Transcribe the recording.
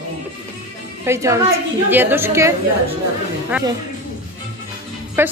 Пойдемте к дедушке.